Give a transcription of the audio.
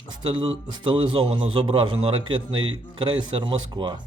Стилізовано зображено ракетний крейсер "Москва".